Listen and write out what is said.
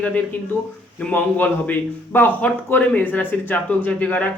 কিন্তু মঙ্গল হবে। বা হট করে মেষ রাশির জাতক জাতিকারা।